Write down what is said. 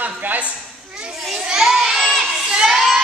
Month, guys?